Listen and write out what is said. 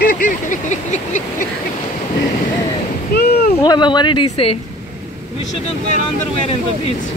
What did he say? We shouldn't wear underwear in the beach.